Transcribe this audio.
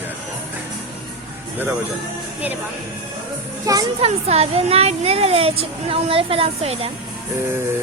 Merhaba canım. Merhaba. Kendini tanıt abi. Nerelere çıktın onları falan söyle.